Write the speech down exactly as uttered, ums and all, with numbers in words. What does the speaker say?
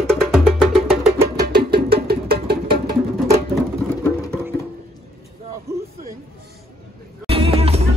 Now, who thinks?